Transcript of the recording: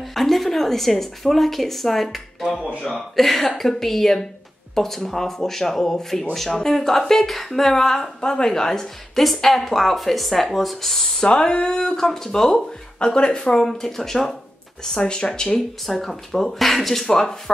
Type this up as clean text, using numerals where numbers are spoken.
I never know what this is. I feel like it's like bum washer. Could be a bottom half washer or feet washer. Then we've got a big mirror. By the way, guys, this airport outfit set was so comfortable. I got it from TikTok shop. So stretchy, so comfortable. Just thought I'd throw